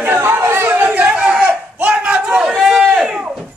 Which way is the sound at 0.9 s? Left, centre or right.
Right.